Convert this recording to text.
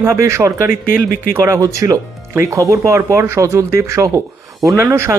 ভাবে সরকারি তেল বিক্রি করা হচ্ছিল। এই খবর পাওয়ার পর সজল দেব সহ অন্যান্য।